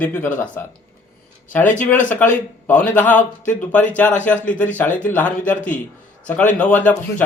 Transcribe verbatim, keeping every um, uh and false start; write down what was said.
करत असतात. शाळेची वेळ सकाळी पावणे दहा ते दुपारी चार अशी असली तरी शाळेतील लहान विद्यार्थी सकाळी नऊ वाजल्यापासून.